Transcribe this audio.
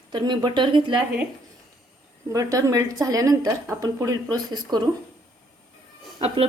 तर मी बटर घेतलं आहे. बटर मेल्ट झाल्यानंतर आपण पुढील प्रोसेस करू. आपलं.